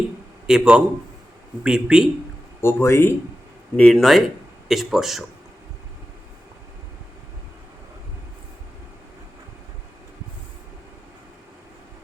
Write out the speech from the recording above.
এবং বিপি উভয়ই নির্ণয় স্পর্শক।